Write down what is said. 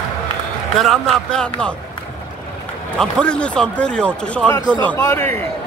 That I'm not bad luck. I'm putting this on video to show I'm good luck. Money.